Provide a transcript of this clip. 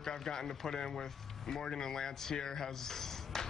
I've gotten to put in with Morgan and Lance here has